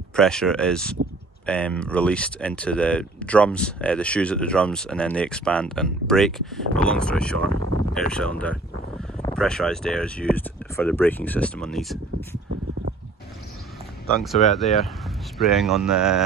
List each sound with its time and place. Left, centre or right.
0.1 s speech: centre
7.4 s speech: right
7.9 s speech: centre
14.2 s speech: centre